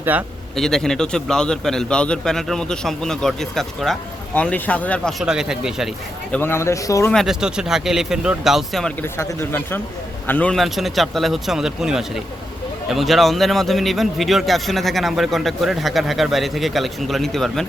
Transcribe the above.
এটা এই যে দেখেন, এটা হচ্ছে ব্লাউজের প্যানেল। ব্লাউজের প্যানেলটার মধ্যে সম্পূর্ণ গর্জিয়াস কাজ করা। অনলি 7500 টাকায় থাকবে এই শাড়ি। এবং আমাদের শোরুম অ্যাড্রেসটা হচ্ছে ঢাকা এলিফেন্ট রোড, গাউসিয়া মার্কেটের সাথে নূর ম্যানশন। আর নূর ম্যানশনের চারতলায় হচ্ছে আমাদের পূর্ণিমা শাড়ি। এবং যারা অনলাইনের মাধ্যমে নেবেন, ভিডিওর ক্যাপশনে থাকা নাম্বারে কন্ট্যাক্ট করে ঢাকার বাইরে থেকে কালেকশনগুলো নিতে পারবেন।